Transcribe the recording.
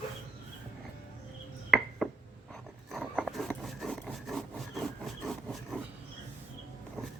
(no speech)